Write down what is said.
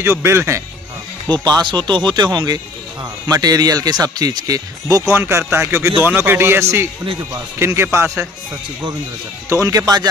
जो बिल हैं वो पास हो तो होते होंगे। हाँ। मटेरियल के सब चीज के, वो कौन करता है? क्योंकि दोनों के डीएससी उन्हीं के पास। किन के पास है? सचिव गोविंद रजक। तो उनके पास।